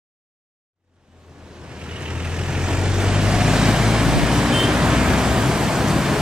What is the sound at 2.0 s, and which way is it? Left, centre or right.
Vehicle, centre.